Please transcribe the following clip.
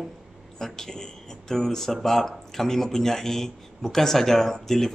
Okey, itu sebab kami mempunyai bukan saja delivery.